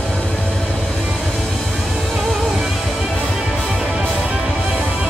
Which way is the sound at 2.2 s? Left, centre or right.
Centre.